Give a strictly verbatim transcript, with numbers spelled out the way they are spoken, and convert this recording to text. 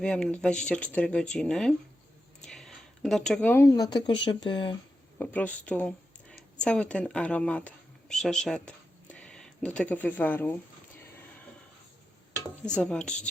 Na dwadzieścia cztery godziny. Dlaczego? Dlatego, żeby po prostu cały ten aromat przeszedł do tego wywaru. Zobaczcie.